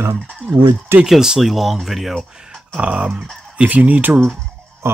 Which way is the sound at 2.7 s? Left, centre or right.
Right.